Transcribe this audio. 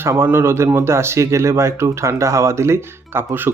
সামান্য রোদের মধ্যে আসিয়ে গেলে বা একটু ঠান্ডা হাওয়া দিলেই কাপড়।